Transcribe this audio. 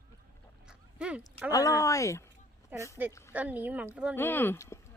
อืม อร่อย แต่ติดต้นนี้หมักต้นนี้ อืม